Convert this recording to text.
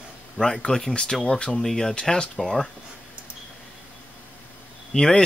Right-clicking still works on the taskbar. You may